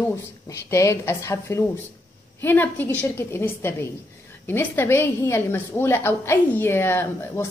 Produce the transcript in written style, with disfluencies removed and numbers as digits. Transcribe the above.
محتاج اسحب فلوس. هنا بتيجي شركة انستا باي. انستا باي هي اللي مسؤولة، أو اي.